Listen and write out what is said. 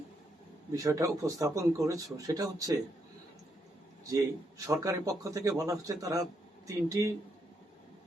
বিষয়টা উপস্থাপন করেছো, সেটা হচ্ছে যে সরকারের পক্ষ থেকে বলা হচ্ছে তারা তিনটি